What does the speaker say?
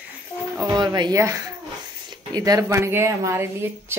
और भैया इधर बन गए हमारे लिए।